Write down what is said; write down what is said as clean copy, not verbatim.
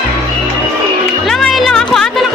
Lang ngayon lang ako ata.